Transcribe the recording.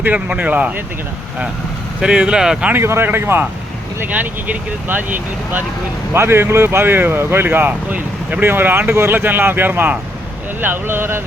கடன் பண்ணுவீங்களா? நேர்த்திக்கடன். ஆ சரி, இதில் காணிக்கை நிறைய கிடைக்குமா? இல்லை, காணிக்கை கிடைக்கிறது பாதி எங்களுக்கு, பாதி கோயிலுக்கு. பாதி எங்களுக்கு, பாதி கோயிலுக்கா? கோயில். எப்படி ஒரு ஆண்டுக்கு 1 லட்சம்லாம் தேருமா? இல்லை, அவ்வளோ வராது.